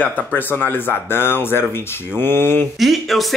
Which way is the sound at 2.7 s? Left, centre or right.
Centre.